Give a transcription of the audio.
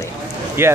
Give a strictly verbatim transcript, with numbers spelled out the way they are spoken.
Yeah.